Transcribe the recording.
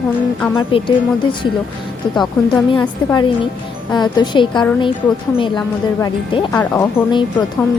আমার পেটের মধ্যে ছিল, তো তখন তো আমি আসতে পারিনি। তো সেই কারণেই প্রথম এলাম ওদের বাড়িতে। আর অহন এই প্রথম।